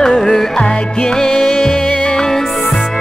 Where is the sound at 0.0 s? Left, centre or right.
Centre.